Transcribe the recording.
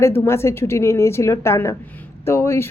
2 মাসের ছুটি নিয়ে নিয়েছিল টানা। তো ওই।